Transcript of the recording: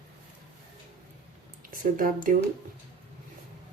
असं दाब देऊन.